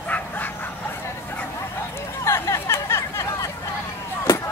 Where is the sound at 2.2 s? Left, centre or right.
Left.